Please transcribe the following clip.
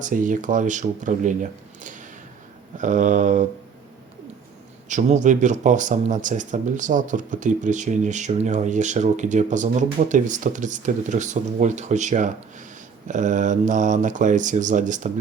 Є клавіші управління. Чому вибір впав саме на цей стабілізатор? По тій причині, що в нього є широкий діапазон роботи від 130 до 300 вольт, хоча на наклейці ззаді стабілізатора.